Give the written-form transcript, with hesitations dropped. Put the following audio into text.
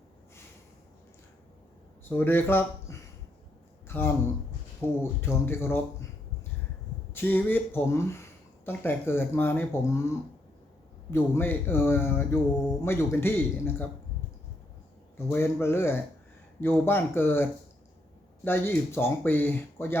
สวัสดีครับ ท่านผู้ชมที่เคารพ ชีวิตผมตั้งแต่เกิดมานี่ผม อยู่ไม่อยู่เป็นที่นะครับ ตะเวนไปเรื่อย อยู่บ้านเกิด ได้22 ปีก็ย้